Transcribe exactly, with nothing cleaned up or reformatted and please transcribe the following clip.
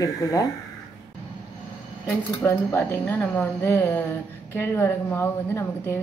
இருக்குல்ல. ஃப்ரெண்ட்ஸ், இப்போ வந்து பார்த்திங்கன்னா நம்ம வந்து கேழ்வரகு மாவு வந்து நமக்கு தேவை.